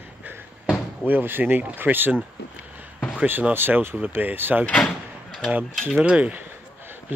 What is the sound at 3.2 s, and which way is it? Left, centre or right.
Speech, right.